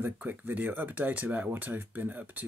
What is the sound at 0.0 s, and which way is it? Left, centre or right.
Speech, right.